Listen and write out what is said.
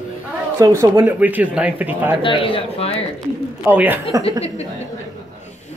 So when it reaches 9:55. I thought you got fired. Oh yeah.